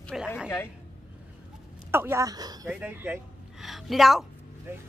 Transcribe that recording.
Quay lại. Chị. Ồ dạ. Chị đi chị. Đi đâu? Đi.